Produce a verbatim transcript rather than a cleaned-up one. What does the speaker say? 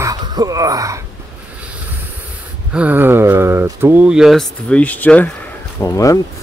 Eee, tu jest wyjście. Moment.